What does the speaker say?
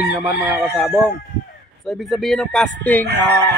Naman mga kasabong. So ibig sabihin ng fasting,